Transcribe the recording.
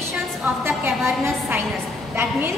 Of the cavernous sinus. That means